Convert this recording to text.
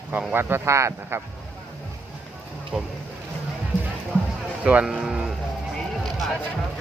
ของวัดพระธาตุนะครับ ผม ส่วน